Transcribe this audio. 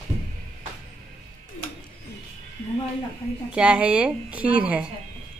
क्या है ये? खीर है।